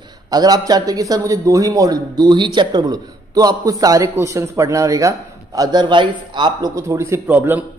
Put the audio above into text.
अगर आप चाहते हो कि सर मुझे दो ही मॉड्यूल, दो ही चैप्टर बोलो, तो आपको सारे क्वेश्चंस पढ़ना रहेगा, अदरवाइज आप लोग को थोड़ी सी प्रॉब्लम।